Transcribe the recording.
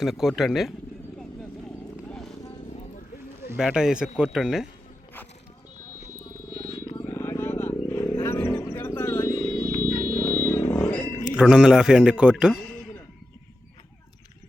Court అండి, బేటా వేసే court అండి. 250 అండి కోర్టు.